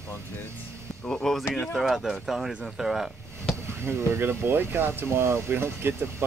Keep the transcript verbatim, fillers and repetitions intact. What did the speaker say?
On tits. What, what was he gonna throw out though? Tell him what he's gonna throw out. We're gonna boycott tomorrow if we don't get to.